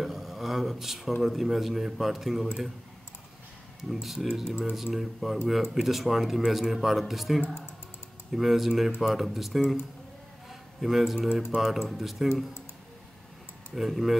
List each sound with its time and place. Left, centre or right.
0.0 s a sound: centre
1.2 s a man's voice: centre
3.9 s a man's voice: centre
4.5 s speech: right
4.9 s a man's voice: centre
6.4 s a man's voice: centre
10.5 s a sound: centre
11.6 s a man's voice: centre
13.7 s a man's voice: centre